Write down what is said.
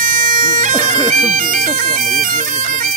Ну, если я не смогу.